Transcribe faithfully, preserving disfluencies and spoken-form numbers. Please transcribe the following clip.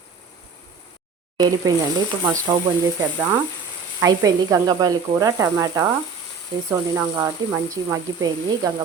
తేలిపోయిందండి. ఇప్పుడు మనం స్టవ్ బంద్ చేసేద్దాం. అయిపోయింది గంగబల్లి కూర. టమాటా వేసి వండినాం కాబట్టి మంచిగా మగ్గిపోయింది గంగ.